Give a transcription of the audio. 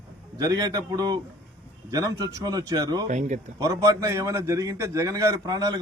జరిగేటప్పుడు జనం చొచ్చుకొని వచ్చారు. పొరపాటున ఏమైనా జరిగింటే జగన్ గారి ప్రాణాలకు.